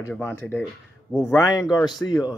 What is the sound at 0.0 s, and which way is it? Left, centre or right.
A man's voice, centre.